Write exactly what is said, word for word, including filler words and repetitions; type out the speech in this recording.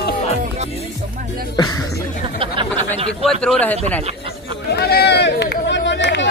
veinticuatro horas de penal.